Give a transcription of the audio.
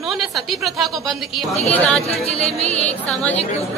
उन्होंने सती प्रथा को बंद किया। देखिए, राजगढ़ जिले में एक सामाजिक।